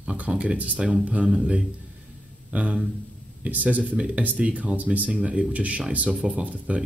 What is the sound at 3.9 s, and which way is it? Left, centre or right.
Speech, right.